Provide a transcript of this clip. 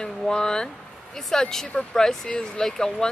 One. It's a cheaper price, is like a